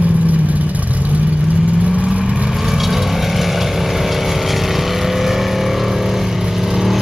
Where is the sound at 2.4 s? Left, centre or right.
Centre.